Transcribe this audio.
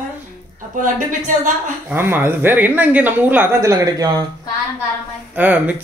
அப்போ லட்டு மிச்சர் தான். ஆமா, அது வேற என்ன இங்க நம்ம ஊர்ல அதான் செல்லம் கிடைக்கும். காரம் காரமா.